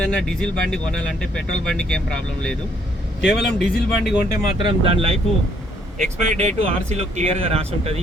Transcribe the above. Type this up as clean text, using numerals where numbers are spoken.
ఏదైనా డీజిల్ బండి కొనాలంటే పెట్రోల్ బండికి ఏం ప్రాబ్లం లేదు. కేవలం డీజిల్ బండి కొంటే మాత్రం దాని life expiry date ఆర్సీలో క్లియర్గా రాసి ఉంటుంది.